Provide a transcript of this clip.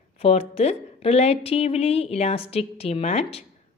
Fourth, relatively elastic demand.